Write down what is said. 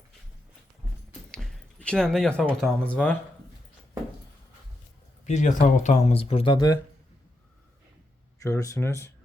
İki dənə də yataq otağımız var. Bir yataq otağımız buradadır. Görürsünüz.